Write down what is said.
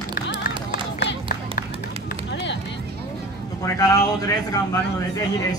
これからオートレース頑張るので、ぜひ練